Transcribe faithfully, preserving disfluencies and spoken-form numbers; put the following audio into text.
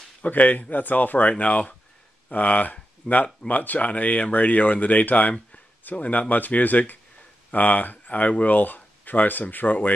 Okay, that's all for right now. Uh, not much on A M radio in the daytime. Certainly not much music. Uh, I will try some shortwave.